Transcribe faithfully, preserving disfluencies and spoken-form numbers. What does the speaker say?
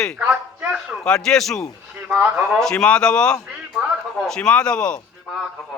কার্যেষু কার্যেষু Srimadhab Srimadhab Srimadhab Srimadhab. Srimadhab.